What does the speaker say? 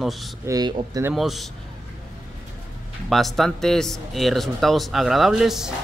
Nos obtenemos bastantes resultados agradables.